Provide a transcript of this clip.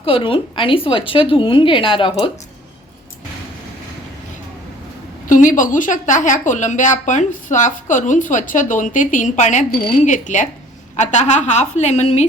करून आणि स्वच्छ धुवून घेणार आहोत. तुम्ही बघू शकता, ह्या कोलंब्या आपण साफ करून स्वच्छ 2 ते 3 पाण्यात धुवून घेतल्यात. आता हा हाफ लेमन मी